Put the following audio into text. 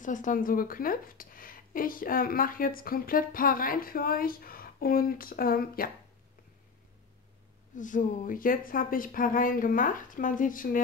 Das dann so geknüpft. Ich mache jetzt komplett paar Reihen für euch und ja. So, jetzt habe ich ein paar Reihen gemacht. Man sieht schon,